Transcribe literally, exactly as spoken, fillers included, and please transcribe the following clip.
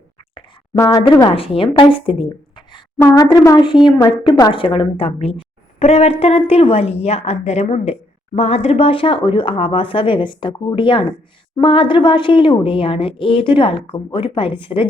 മാതൃഭാഷയും പരിസ്ഥിതിയും. മാതൃഭാഷയും മറ്റു ഭാഷകളും തമ്മിൽ പ്രവർത്തനത്തിൽ വലിയ അന്തരമുണ്ട്. മാതൃഭാഷ ഒരു ആവാസ വ്യവസ്ഥ കൂടിയാണ്. മാതൃഭാഷയിലൂടെയാണ് ഏതൊരാൾക്കും ഒരു പരിസര.